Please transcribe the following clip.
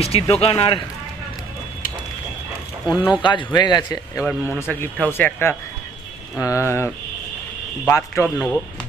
মিষ্টির দোকান আর অন্য কাজ হয়ে গেছে। এবার মনসা গিফট হাউসে একটা বাথটব নেবো।